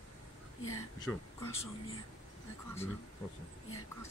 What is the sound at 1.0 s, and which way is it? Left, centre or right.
Speech, centre.